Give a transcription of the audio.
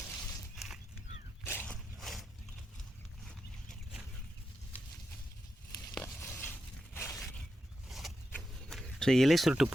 So இலை சுருட்டு.